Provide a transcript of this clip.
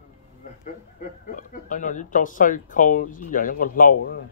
No rau xaij khau ib yam zoo nkaus hlau.